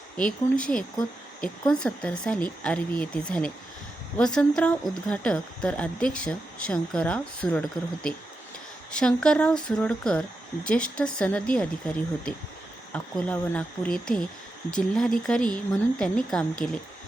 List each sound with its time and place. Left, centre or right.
0.2 s speech: centre
8.9 s speech: centre
12.9 s speech: centre